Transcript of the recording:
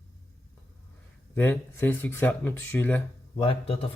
Ve ses yükseltme tuşu ile Wipe Data.